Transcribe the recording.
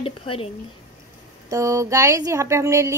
Pudding. तो guys यहाँ पे हमने ली।